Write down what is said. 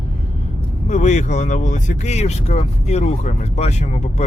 Ми виїхали на вулицю Київську і рухаємось. Бачимо попереду.